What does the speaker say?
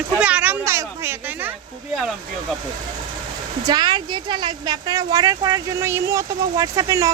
খুবই আরামদায়ক ভাইয়া, তাই না? খুবই আরামপ্রিয় কাপড়। যার যেটা লাগবে আপনারা অর্ডার করার জন্য ইমো অথবা হোয়াটসঅ্যাপে নক।